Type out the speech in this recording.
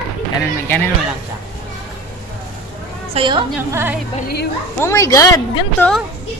Ganun mo lang siya. Sa'yo? Kanya nga eh, baliw. Oh my God, ganito?